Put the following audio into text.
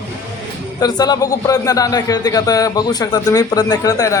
तर चला बघू प्रज्ञा दांड्या खेळते का. तर बघू शकता तुम्ही, प्रज्ञा खेळत आहे.